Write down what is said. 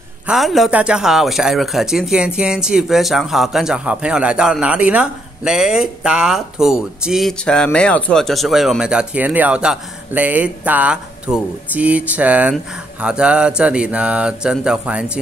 Hello，大家好，我是艾瑞克。今天天气非常好，跟着好朋友来到了哪里呢？雷达土鸡城，没有错，就是为我们的田寮的雷达土鸡城。好的，这里呢，真的环境。